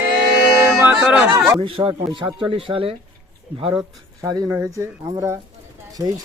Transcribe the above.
1947 সালে ভারত স্বাধীন হয়েছে। আমরা সেই।